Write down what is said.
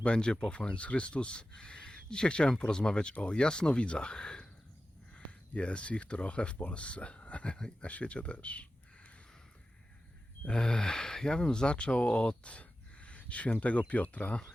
Będzie pochwalony Chrystus. Dzisiaj chciałem porozmawiać o jasnowidzach. Jest ich trochę w Polsce i na świecie też. Ja bym zaczął od świętego Piotra.